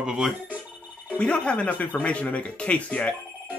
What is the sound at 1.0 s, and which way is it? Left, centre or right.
Speech, left.